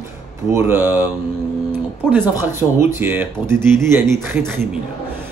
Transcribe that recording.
Pour des infractions routières, pour des délits يعني très très mineurs.